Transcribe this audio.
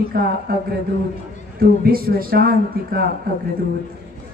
का अग्रदूत, तू विश्व शांति का अग्रदूत।